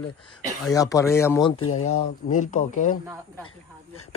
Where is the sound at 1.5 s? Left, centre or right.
Left.